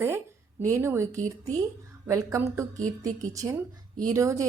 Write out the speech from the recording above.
నేను మీ Keerthi. Welcome to Keerthi kitchen. ఈరోజు.